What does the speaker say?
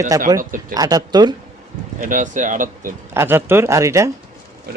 তারপরে 78। 78। এটা আছে 78। 78। আর এটা?